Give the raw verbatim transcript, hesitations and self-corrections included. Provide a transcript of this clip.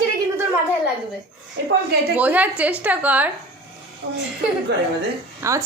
কিন্তু তোর মাথায় লাগবে। বোঝার চেষ্টা কর। করে আমাদের। আমার।